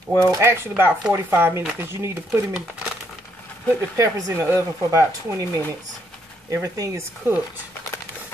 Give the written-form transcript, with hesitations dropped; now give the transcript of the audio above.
Well, actually about 45 minutes, because you need to put the peppers in the oven for about 20 minutes. Everything is cooked.